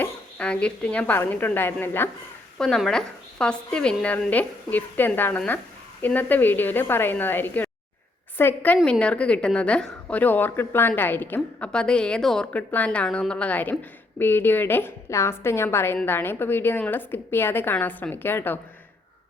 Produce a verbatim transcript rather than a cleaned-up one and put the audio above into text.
Gift ഞാൻ പറഞ്ഞിട്ടുണ്ടായിരുന്നില്ല. അപ്പോൾ നമ്മുടെ ഫസ്റ്റ് വിന്നറിന്റെ ഗിഫ്റ്റ് എന്താണെന്ന് ഇന്നത്തെ വീഡിയോയിൽ പറയുന്നതായിരിക്കും. സെക്കൻഡ് വിന്നർക്ക് കിട്ടുന്നത് ഒരു ഓർക്കിഡ് പ്ലാന്റ് ആയിരിക്കും. അപ്പോൾ അത് ഏത് ഓർക്കിഡ് പ്ലാന്റ് ആണ് എന്നുള്ള കാര്യം വീഡിയോയുടെ ലാസ്റ്റ് ഞാൻ പറയുന്നതാണ്. ഇപ്പോൾ വീഡിയോ നിങ്ങൾ സ്കിപ്പ് ചെയ്യാതെ കാണാൻ ശ്രമിക്കുക കേട്ടോ.